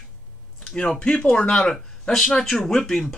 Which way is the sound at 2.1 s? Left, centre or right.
Centre.